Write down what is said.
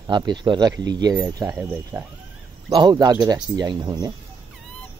आप इसको रख लीजिए, ऐसा है वैसा है। बहुत आग्रह किया इन्होंने।